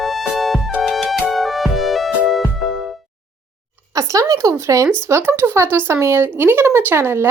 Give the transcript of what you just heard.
அஸ்ஸலாமு அலைக்கும் friends, welcome to Fathu சமையல். இன்றைக்கி நம்ம சேனலில்